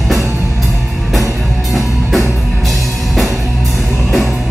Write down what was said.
(no speech)